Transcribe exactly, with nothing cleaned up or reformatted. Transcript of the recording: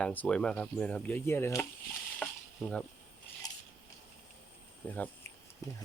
ยางสวยมากครับเนี่ยนะครับเยอะแยะเลยครับ นะครับ นะครับ